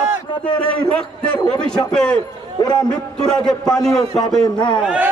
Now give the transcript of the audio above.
আপনাদের এই রক্তের অভিশাপে ওরা মৃত্যুর আগে পানিও পাবে না।